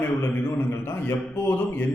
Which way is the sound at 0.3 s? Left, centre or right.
Left.